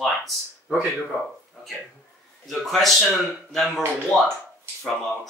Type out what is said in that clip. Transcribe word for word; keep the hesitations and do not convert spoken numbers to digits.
Clients. Okay, no problem. Okay. The question number one from our